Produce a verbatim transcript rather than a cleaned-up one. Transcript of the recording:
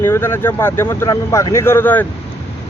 निवेदनाच्या माध्यमातून आम्ही मागणी करत आहोत.